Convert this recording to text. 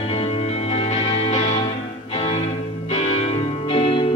(no speech)